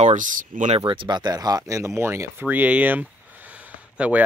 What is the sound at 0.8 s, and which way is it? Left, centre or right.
Speech, right.